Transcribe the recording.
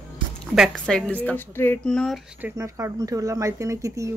Back साईडनेच straightener काढून ठेवला, माहिती नाही किती.